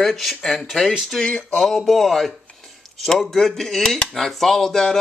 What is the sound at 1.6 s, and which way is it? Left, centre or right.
Speech, centre.